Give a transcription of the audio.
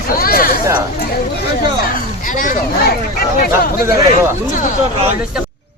ముందు.